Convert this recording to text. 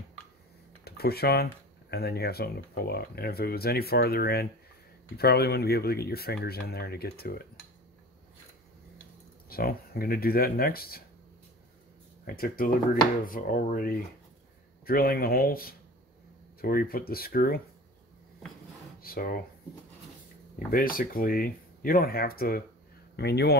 To push on, and then you have something to pull out. And if it was any farther in, you probably wouldn't be able to get your fingers in there to get to it. So I'm going to do that next. I took the liberty of already drilling the holes to where you put the screw. So you basically, you don't have to, I mean, you